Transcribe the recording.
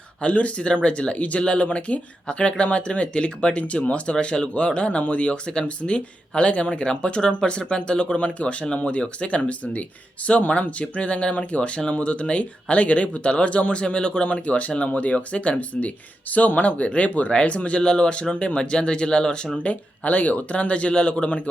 అల్లూరి సీతారామరాజు జిల్లా, ఈ జిల్లాలో మనకి అక్కడక్కడ మాత్రమే తేలికపాటి నుంచి మోస్తరు వర్షాలు కూడా నమోదు అయ్యే అవకాశం కనిపిస్తుంది. అలాగే మనకి రంపచోడవరం పరిసర ప్రాంతాల్లో కూడా మనకి వర్షాలు నమోదు అయ్యే అవకాశం కనిపిస్తుంది. సో మనం చెప్పిన విధంగానే మనకి వర్షాలు నమోదవుతున్నాయి. అలాగే రేపు తెల్లవారుజామున సమయంలో కూడా మనకి వర్షాలు నమోదయ్యే అవకాశం కనిపిస్తుంది. సో మనం రేపు రాయలసీమ జిల్లాలో వర్షాలు ఉంటాయి, మధ్యాంధ్ర జిల్లాలో వర్షాలు ఉంటాయి, అలాగే ఉత్తరాంధ్ర జిల్లాలో కూడా మనకి.